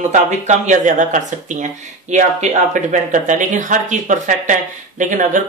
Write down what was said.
मुताबिक कम या ज़्यादा कर सकती हैं, ये आप पे डिपेंड करता है। लेकिन हर चीज़ परफेक्ट है, लेकिन अगर।